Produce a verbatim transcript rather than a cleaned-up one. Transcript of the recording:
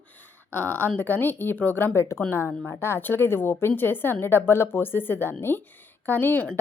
అందుకని ఈ ప్రోగ్రామ్ పెట్టుకున్నాను అనమాట. యాక్చువల్గా ఇది ఓపెన్ చేసి అన్ని డబ్బాల్లో పోసేసేదాన్ని, కానీ.